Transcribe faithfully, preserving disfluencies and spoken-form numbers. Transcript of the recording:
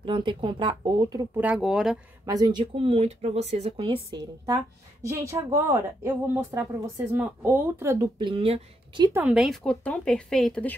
Pra não ter que comprar outro por agora, mas eu indico muito pra vocês a conhecerem, tá? Gente, agora eu vou mostrar pra vocês uma outra duplinha que também ficou tão perfeita. Deixa